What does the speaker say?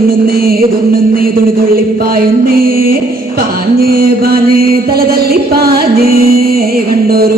തുന്നുന്നേ തുന്നുന്നേ തുണി തുള്ളിപ്പായുന്നേ, പാഞ്ഞേ പാഞ്ഞേ തല തല്ലിപ്പാഞ്ഞേ കണ്ടോരു.